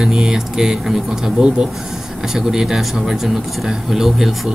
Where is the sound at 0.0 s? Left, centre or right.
Centre.